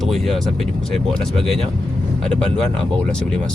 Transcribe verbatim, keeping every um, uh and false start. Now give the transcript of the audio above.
Terus je sampai jumpa saya bawa dan sebagainya. Ada panduan, ah, barulah saya boleh masuk.